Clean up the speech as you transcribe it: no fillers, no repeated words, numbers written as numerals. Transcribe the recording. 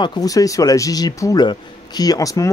Que vous soyez sur la GG Pool qui en ce moment